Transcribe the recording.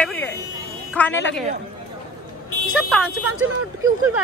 खाने लगे। सब 500-500 नोट क्यों खुलवा?